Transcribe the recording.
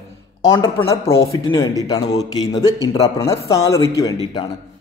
Entrepreneur പ്രോഫിറ്റിന് വേണ്ടിയിട്ടാണ് work ചെയ്യുന്നത്, ഇൻട്രാപ്രണർ സാലറിക്ക് വേണ്ടിയിട്ടാണ്.